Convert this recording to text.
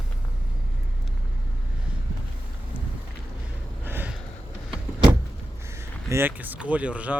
Ніяких сколів, ржавчини.